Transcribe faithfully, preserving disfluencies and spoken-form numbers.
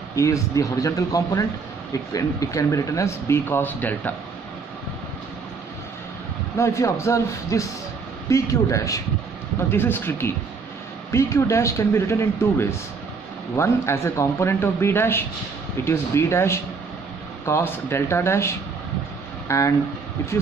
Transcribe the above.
Is the horizontal component. It can, it can be written as B cos delta. Now if you observe this P Q dash, now this is tricky. P Q dash can be written in two ways. One, as a component of B dash, it is B dash cos delta dash, and if you